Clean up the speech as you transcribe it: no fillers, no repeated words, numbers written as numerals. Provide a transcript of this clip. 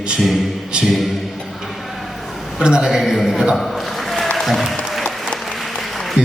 ഒരു നല്ല കൈ കേട്ടോ. Thank you.